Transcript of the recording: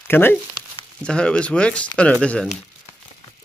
Can I? Is that how this works? Oh no, this end.